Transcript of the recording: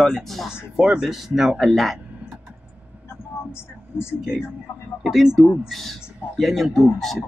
It's Forbes, now a lad. Okay. Ito yung Tugs. Yan yung Tugs.